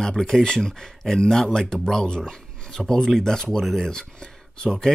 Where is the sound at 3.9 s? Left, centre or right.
Centre.